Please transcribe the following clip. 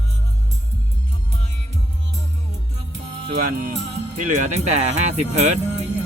ส่วนที่เหลือตั้งแต่ 50 เฮิรตซ์